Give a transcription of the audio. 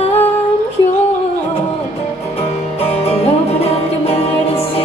I'm yours. Open up your mind and see.